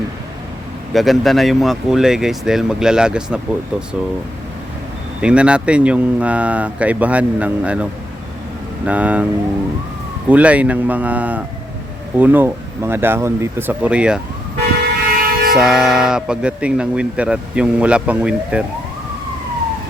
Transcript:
Gaganda na yung mga kulay guys dahil maglalagas na po ito. So tingnan natin yung kaibahan ng ano, ng kulay ng mga puno, mga dahon dito sa Korea sa pagdating ng winter at yung wala pang winter.